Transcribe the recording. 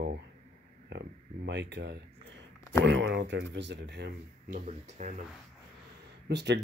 Mike went out there and visited him. Number 10 of Mr.